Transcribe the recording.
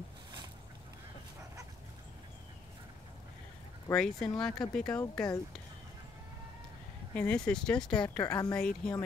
Grazing like a big old goat. And this is just after I made him.